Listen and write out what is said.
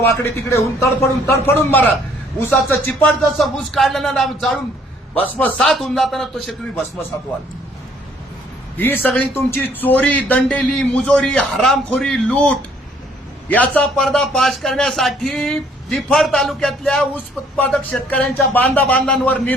वाकडे तिकडे होऊन तडफडून तडफडून मारा. ऊसाचं चिपाट जसं ऊस काढलं ना, जाळून भस्मसात होऊन जाताना तसे तुम्ही भस्मसात व्हाल. ही सगळी तुमची चोरी, दंडेली, मुजोरी, हरामखोरी, लूट याचा पर्दाफाश करण्यासाठी निफाड तालुक्यातल्या ऊस उत्पादक शेतकऱ्यांच्या बांधा बांधांवर.